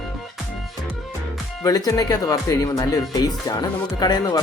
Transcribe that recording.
വെളിച്ചെണ്ണയ്ക്കകത്ത് വറുത്ത് കഴിയുമ്പോൾ നല്ലൊരു ടേസ്റ്റാണ്. നമുക്ക് കടയിൽ നിന്ന്.